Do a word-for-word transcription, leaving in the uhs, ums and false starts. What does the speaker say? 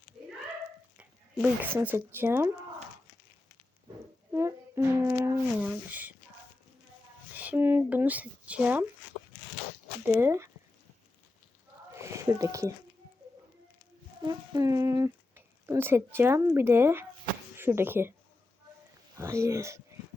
Bu ikisini seçeceğim. Hmm, yanlış. Şimdi bunu seçeceğim. Bir de şuradaki. Hmm, Bunu seçeceğim. Bir de şuradaki. Hayır.